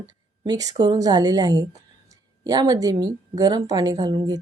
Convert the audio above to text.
Mix करून झालेले आहे. यामध्ये मी गरम पाणी घालून घेते.